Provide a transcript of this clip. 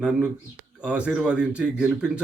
నన్ను ఆశీర్వదించి గెలిపించ.